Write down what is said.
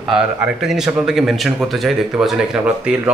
আর আরেকটা জিনিস আপনাদেরকে মেনশন করতে চাই, দেখতে পাচ্ছেন এখানে আমরা তেল।